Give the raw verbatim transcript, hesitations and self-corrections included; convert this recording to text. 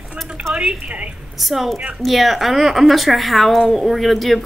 With the party? Okay. So, yeah, I don't, I'm not sure how we're gonna do it.